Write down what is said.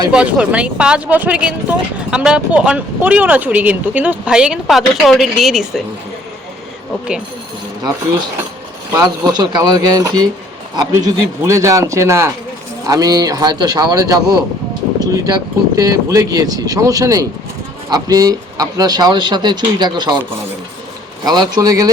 বছর মানে 5 বছর কিন্তু আমরা করিও না চুরি, কিন্তু কিন্তু ভাইয়া কিন্তু 5 বছর অলরেডি দিয়ে দিছে। ওকে। রাফিউজ 5 বছর কালার গ্যারান্টি। আপনি যদি ভুলে যান যে না আমি হয়তো শাওয়ারে যাব, চুড়িটা খুলতে ভুলে গিয়েছি, সমস্যা নেই, আপনি আপনার শাওয়ারের সাথে চুড়িটাকে শাওয়ার করাবেন, কালার চলে গেলে।